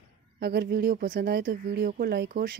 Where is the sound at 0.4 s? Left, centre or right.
Right.